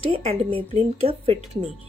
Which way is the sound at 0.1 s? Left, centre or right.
Right.